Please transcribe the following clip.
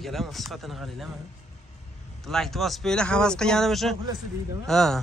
Akalar, sifatini qaranglar mana. Laykni bosib qo'yinglar, havas qilganim uchun. Xohlasa deydimi? Ha.